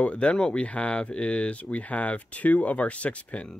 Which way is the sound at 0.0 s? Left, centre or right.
Left.